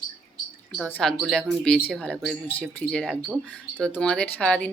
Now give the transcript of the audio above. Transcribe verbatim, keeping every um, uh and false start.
তো শাকগুলো এখন বেছে ভালো করে গুছিয়ে ফ্রিজে রাখবো। তো তোমাদের সারাদিন।